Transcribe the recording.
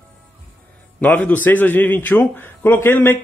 9/6/2021. Coloquei no